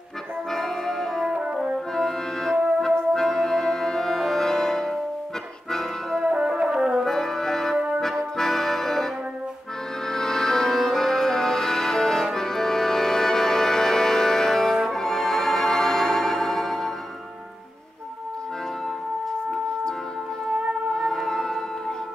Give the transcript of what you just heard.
(no speech)